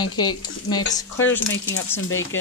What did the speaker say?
Pancake mix. Claire's making up some bacon.